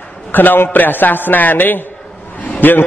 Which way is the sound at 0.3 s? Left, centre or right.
Left.